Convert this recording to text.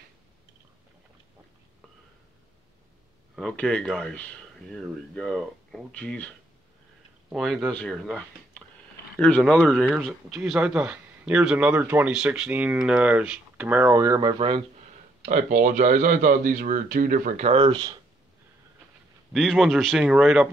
Okay, guys, here we go. Oh, jeez. What ain't this here? Here's another, geez, I thought, here's another 2016 Camaro here, my friends. I apologize. I thought these were two different cars. These ones are sitting right up.